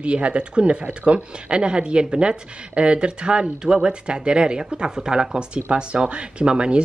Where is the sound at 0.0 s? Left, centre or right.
Right.